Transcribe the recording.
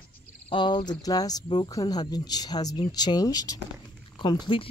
All the glass broken has been changed completely.